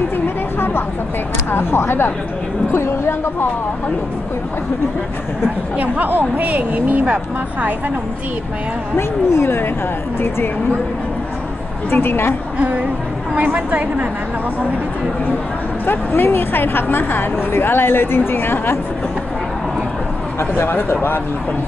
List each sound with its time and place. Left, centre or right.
1.5 s a woman's voice: left
5.8 s speech: right
8.9 s speech: left
11.9 s a woman's voice: left
12.5 s a woman's voice: right
15.8 s a woman's voice: left
20.3 s a woman's voice: left